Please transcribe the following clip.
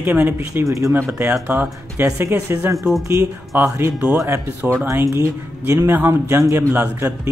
कि मैंने पिछली वीडियो में बताया था, जैसे कि सीज़न 2 की आखिरी 2 एपिसोड आएंगी जिनमें हम जंग मलाज़गिर्द भी।